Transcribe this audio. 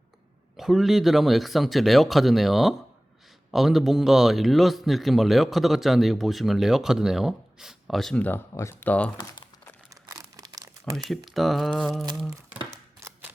홀리드라몬 X상체 rare 카드네요. 아, 근데 뭔가 일러스트 느낌 막 rare 카드 같지 않은데 이거 보시면 rare 카드네요. 아쉽다. 아쉽다. 아쉽다.